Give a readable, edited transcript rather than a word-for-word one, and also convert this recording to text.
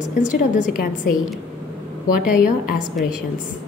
Instead of this, you can say, what are your aspirations?